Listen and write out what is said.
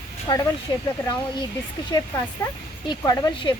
కొడవలి షేప్లోకి ఈ disc shape కాస్త ఈ కొడవలి షేప్.